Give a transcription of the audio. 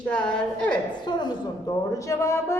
Evet, sorumuzun doğru cevabı.